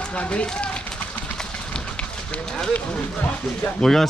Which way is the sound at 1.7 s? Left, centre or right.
Left.